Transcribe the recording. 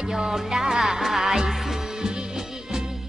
ยอมได้สิ